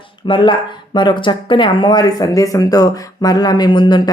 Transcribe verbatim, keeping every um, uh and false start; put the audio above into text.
మరలా మరొక చక్కని అమ్మవారి సందేశంతో మరలా మీ ముందుంటాను.